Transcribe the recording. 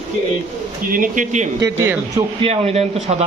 কি জানি KTM. KTM। চোখটি এখনই দেন তো সাদা।